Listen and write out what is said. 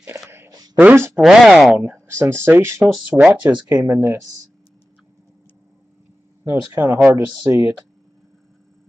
Bruce Brown, Sensational Swatches came in this. No, it's kind of hard to see it.